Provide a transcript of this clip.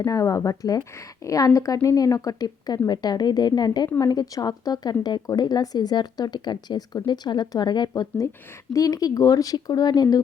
అవి అవ్వట్లే. అందుకని నేను ఒక టిప్ కనిపెట్టాను. ఇదేంటంటే మనకి చాక్తో కంటే కూడా ఇలా సిజర్ తోటి కట్ చేసుకుంటే చాలా త్వరగా అయిపోతుంది. దీనికి గోరు చిక్కుడు అని ఎందుకు